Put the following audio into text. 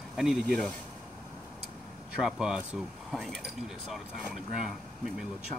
I need to get a tripod so I ain't gotta do this all the time on the ground. Make me a little chop.